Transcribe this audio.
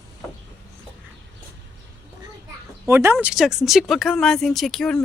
Oradan mı çıkacaksın? Çık bakalım, ben seni çekiyorum.